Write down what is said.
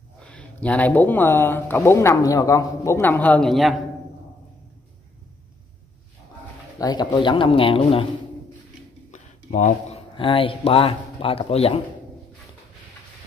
Nhà này cỡ 4 năm nha bà con, 4 năm hơn rồi nha. Đây cặp đôi dẫn 5.000 luôn nè. 1 2 3, 3 cặp đôi dẫn.